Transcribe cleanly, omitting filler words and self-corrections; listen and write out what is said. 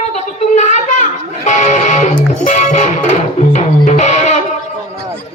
तो तुम ना आजा.